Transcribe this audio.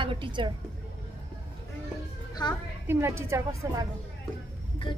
लाग्यो टिचर? तिमीलाई टिचर कस्तो लाग्यो?